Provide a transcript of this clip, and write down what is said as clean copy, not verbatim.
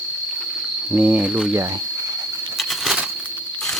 นี่ลูกใหญ่